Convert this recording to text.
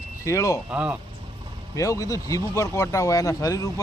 શેળો. હા. મેં એવું કીધું જીભ ઉપર કોટા હોય, એના શરીર ઉપર.